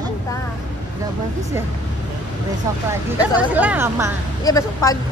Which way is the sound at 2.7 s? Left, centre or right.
Centre.